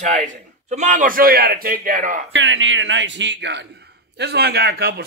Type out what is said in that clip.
So I'm gonna show you how to take that off. You're gonna need a nice heat gun. This one got a couple